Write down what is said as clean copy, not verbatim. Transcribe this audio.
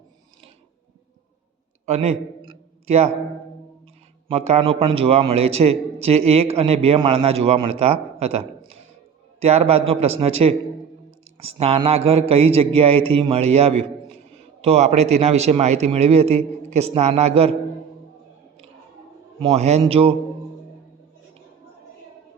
અને ત્યાં મકાનો પણ જોવા મળે છે, જે એક અને બે માળના જોવા મળતા હતા. ત્યારબાદનો પ્રશ્ન છે, સ્નાનાગર કઈ જગ્યાએથી મળી આવ્યું? તો આપણે તેના વિશે માહિતી મેળવી હતી કે સ્નાનાગર મોહેન્જો.